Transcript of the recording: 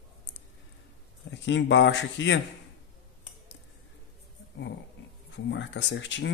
Aqui embaixo aqui, ó. Vou marcar certinho.